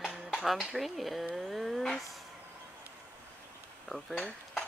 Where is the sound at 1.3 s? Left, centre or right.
Centre.